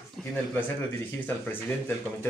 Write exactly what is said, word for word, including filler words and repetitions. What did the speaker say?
Tiene el placer de dirigirse al presidente del Comité.